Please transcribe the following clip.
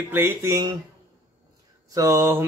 Plating. So,